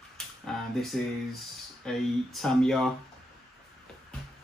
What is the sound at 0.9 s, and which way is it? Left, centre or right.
Speech, centre.